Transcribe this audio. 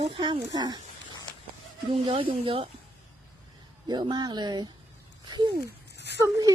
ค่ำค่ะ ยุงเยอะ ยุงเยอะ เยอะมากเลย From